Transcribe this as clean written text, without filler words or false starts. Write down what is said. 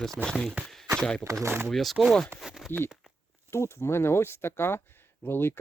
Смачний чай, покажу вам обов'язково. І тут в мене ось така велика.